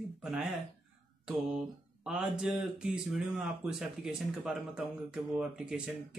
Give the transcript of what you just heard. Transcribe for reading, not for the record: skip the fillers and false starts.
बनाया है। तो आज की इस वीडियो में आपको इस एप्लीकेशन के बारे में बताऊंगा कि वो एप्लीकेशन।